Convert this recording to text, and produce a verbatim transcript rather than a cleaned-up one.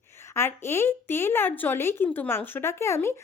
আর এই তেল আর জলেই কিন্তু মাংসটাকে আমি।